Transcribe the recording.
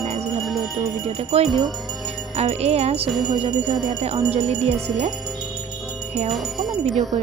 আজি ভাবিলোঁ এইটো ভিডিঅ'তে কৈ দিওঁ। আৰু এয়া চবেই হৈ যোৱাৰ পিছত ইয়াতে অঞ্জলি দি আছিলে, সেয়াও অকণমান ভিডিঅ' কৰি।